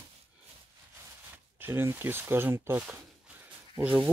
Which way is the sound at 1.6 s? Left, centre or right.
Right.